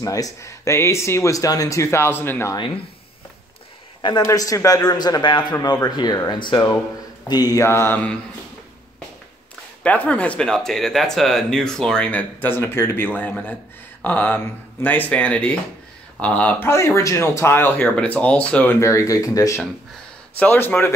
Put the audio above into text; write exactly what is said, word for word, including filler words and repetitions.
Nice. The A C was done in two thousand nine. And then there's two bedrooms and a bathroom over here. And so the um, bathroom has been updated. That's a new flooring that doesn't appear to be laminate. Um, nice vanity. Uh, probably original tile here, but it's also in very good condition. Seller's motivation.